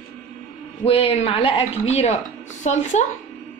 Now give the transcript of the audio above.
ومعلقة كبيرة صلصه.